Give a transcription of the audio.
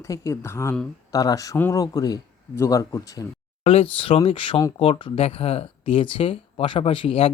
থেকে ধান তারা সংগ্রহ করে জোগাড় করছেন। ফলে শ্রমিক সংকট দেখা দিয়েছে। পাশাপাশি এক।